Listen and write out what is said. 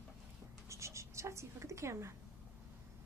Schatzi, look at the camera.